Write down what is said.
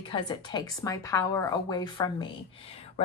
Because it takes my power away from me.